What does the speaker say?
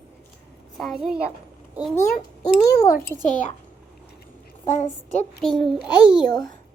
സാരമില്ല, ഇനിയും ഇനിയും കുറച്ച് ചെയ്യാം. ഫസ്റ്റ് പിങ്ക്, അയ്യോ.